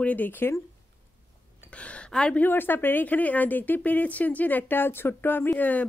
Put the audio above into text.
করে দেখেন। আর ভিউয়ার্স, আপনারা এখানে দেখতে পেরেছেন যে একটা ছোট্ট আমি